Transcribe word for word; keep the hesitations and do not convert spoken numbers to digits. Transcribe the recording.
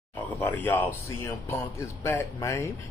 Talk about it, y'all. C M Punk is back, man.